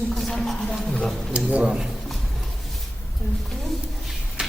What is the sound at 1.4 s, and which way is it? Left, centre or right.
Speech, centre.